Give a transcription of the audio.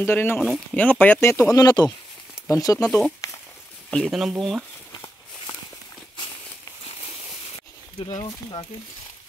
Ganda rin ng ano. Yan nga, payat na itong ano na to. Bansot na to. Oh. Maliit na ng bunga. Ito na lang sa akin.